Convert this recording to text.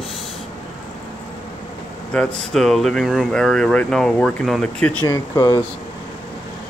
That's the living room area. Right now we're working on the kitchen because